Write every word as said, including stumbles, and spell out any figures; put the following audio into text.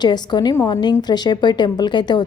చేసుకొని morning fresh అయిపోయి టెంపుల్కి అయితే.